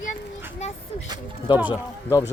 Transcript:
Na sushi. Dobrze, dobrze.